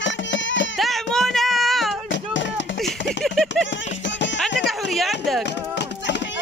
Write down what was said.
دعمونا. عندك حورية عندك.